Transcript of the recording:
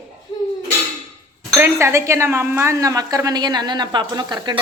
Friends, ಅದಕ್ಕೆ ನಮ್ಮ ಅಮ್ಮ ನಮ್ಮ ಅಕ್ಕರ ಮನೆಗೆ ನಾನು ನಮ್ಮ ಪಾಪನೂ ಕರ್ಕೊಂಡು.